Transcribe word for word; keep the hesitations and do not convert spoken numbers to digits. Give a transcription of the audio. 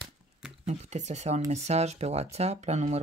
Îmi puteți lăsa un mesaj pe WhatsApp la numărul.